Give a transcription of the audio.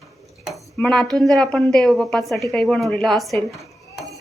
मनातून जर आपण देवबाप्पासाठी काही बनवलेलं असेल.